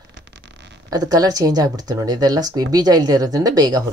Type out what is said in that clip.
ಅದು colour change ಆಗಿಬಿಡ್ತು ನೋಡಿ. ಇದೆಲ್ಲ ಬೀಜ ಇಲ್ಲದೆ ಇರೋದ್ರಿಂದ ಬೇಗ.